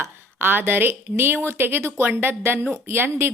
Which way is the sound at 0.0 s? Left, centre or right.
Right.